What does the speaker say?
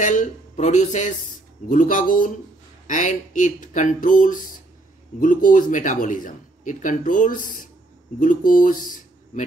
Cell produces glucagon and it controls glucose metabolism. It controls glucose.